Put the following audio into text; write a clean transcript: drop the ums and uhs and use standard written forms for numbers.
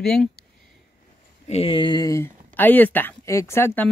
Bien. Ahí está, exactamente.